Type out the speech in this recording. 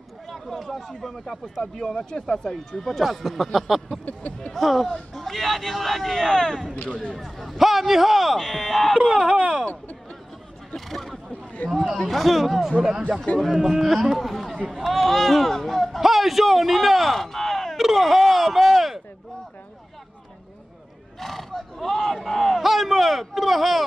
Curajați-vă, mă, ca pe stadion, la ce stați aici? După ce ați venit? Hai, Miha! Hai! Și ăla de acolo acum. Hai, Johnny, na! Ha, mă! Hai, mă! Ha!